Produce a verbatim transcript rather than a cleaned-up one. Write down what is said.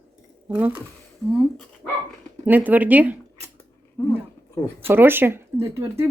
Ну, М? Не тверді? Ні. Хороші? Не тверді.